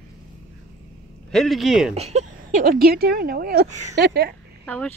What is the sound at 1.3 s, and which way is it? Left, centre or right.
Speech, centre.